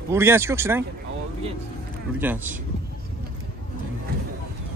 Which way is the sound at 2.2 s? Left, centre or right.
Centre.